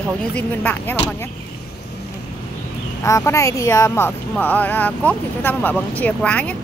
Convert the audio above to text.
Hầu như zin nguyên bản nhé bà con nhé. Con này thì mở cốp thì chúng ta mở bằng chìa khóa nhé.